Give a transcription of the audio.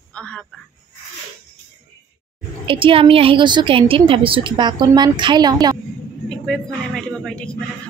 অহাৰ পৰা। এতিয়া আমি আহি গৈছোঁ কেণ্টিন, ভাবিছোঁ কিবা অকণমান খাই লওঁ। একোৱে খোৱা নাই ৰাতিপুৱাৰ পৰা, এতিয়া কিবা এটা।